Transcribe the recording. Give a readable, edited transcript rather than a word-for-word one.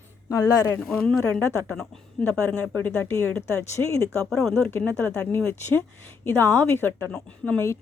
நல்லா ஒன்று ரெண்டாக தட்டணும். இந்த பாருங்கள், இப்படி தட்டி எடுத்தாச்சு. இதுக்கப்புறம் வந்து ஒரு கிண்ணத்தில் தண்ணி வச்சு இதை ஆவி கட்டணும். நம்ம.